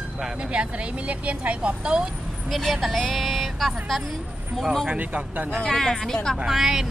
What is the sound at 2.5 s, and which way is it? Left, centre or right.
Vehicle, centre.